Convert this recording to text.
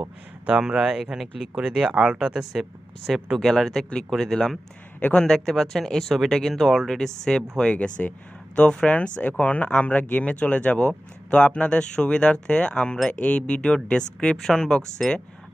তো আমরা এখানে ক্লিক করে দিয়ে আলট্রাতে save save two গ্যালারিতে ক্লিক করে দিলাম। এখন দেখতে পাচ্ছেন এই ছবিটা কিন্তু অলরেডি সেভ হয়ে গেছে। তো ফ্রেন্ডস, এখন আমরা গেমে চলে যাব। তো আপনাদের সুবিধার্থে আমরা এই ভিডিওর ডেসক্রিপশন বক্সে